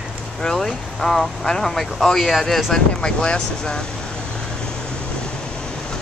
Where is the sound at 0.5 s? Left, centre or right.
Centre.